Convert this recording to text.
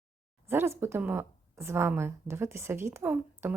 Зараз будемо з вами дивитися відео, тому